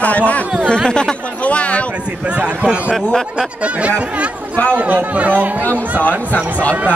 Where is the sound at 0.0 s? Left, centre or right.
Left.